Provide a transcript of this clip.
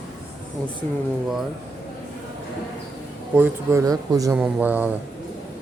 Osimo var. Boyutu böyle kocaman bayağı.